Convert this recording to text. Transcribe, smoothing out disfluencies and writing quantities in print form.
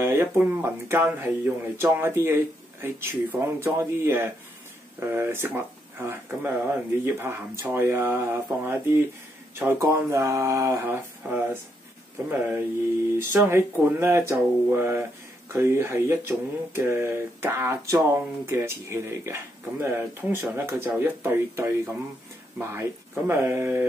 一般民間係用嚟裝一啲喺廚房裝一啲食物嚇，咁啊可能你醃下鹹菜啊，放下一啲菜乾啊嚇啊，咁而雙喜罐咧就佢係一種嘅嫁妝嘅瓷器嚟嘅，咁通常咧佢就一對對咁買，咁。